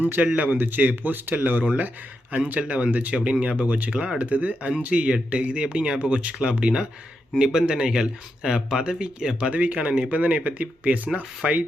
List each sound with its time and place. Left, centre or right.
0.0 s speech: right